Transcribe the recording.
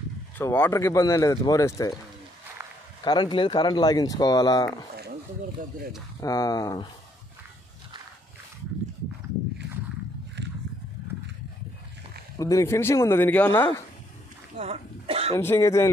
So వాటర్కి ఇబ్బంది ఏం లేదు బోర్ వేస్తే. కరెంట్ లేదు, కరెంట్ లాగించుకోవాలా. కరెంటు కూడా దగ్గరే. ఇప్పుడు దీనికి ఫినిషింగ్ ఉందా? దీనికి ఏమన్నా ఫినిషింగ్ అయితే ఏం